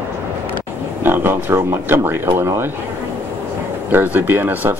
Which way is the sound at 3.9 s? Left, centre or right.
Right.